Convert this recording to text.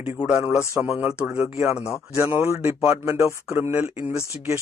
പിടികൂടാനുള്ള ശ്രമങ്ങൾ തുടരുകയാണെന്ന് General Department of Criminal Investigation.